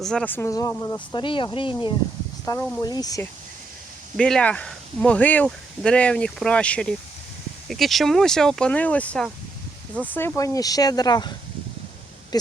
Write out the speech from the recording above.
Зараз ми з вами на старій Огріні, в старому лісі, біля могил древніх пращурів, які чомусь опинилися засипані щедро.